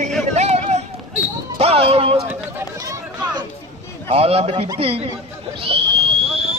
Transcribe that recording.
Foul. Foul number 15.